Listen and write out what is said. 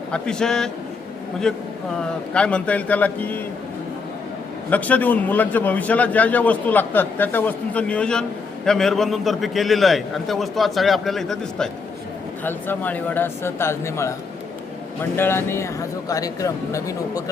अतिशय म्हणजे काय म्हणता येईल त्याला की लक्ष देऊन मुलांच्या भविष्याला ज्या ज्या वस्तू लागतात त्या त्या वस्तूंचं नियोजन या मेहरबंधूंतर्फे केलेलं आहे आणि त्या वस्तू आज सगळ्या आपल्याला इथं दिसत आहेत. खालसा माळीवाडा ताजनेमाळा मंडळाने हा जो कार्यक्रम नवीन उपक्रम.